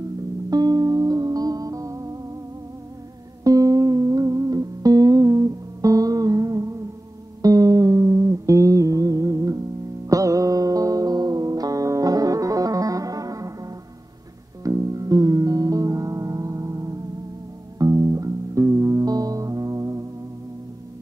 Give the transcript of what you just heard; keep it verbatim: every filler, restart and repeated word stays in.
(no speech)